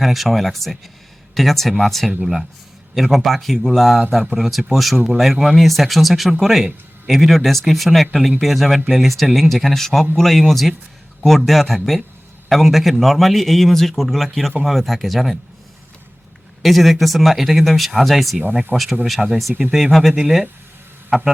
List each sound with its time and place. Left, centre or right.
0.0 s a man's voice: centre
16.6 s a man's voice: centre
18.7 s speech: right
19.0 s a man's voice: centre